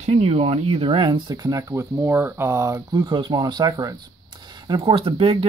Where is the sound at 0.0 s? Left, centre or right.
Right.